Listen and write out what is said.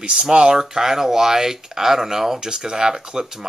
Be smaller, kind of like, I don't know, just because I have it clipped to my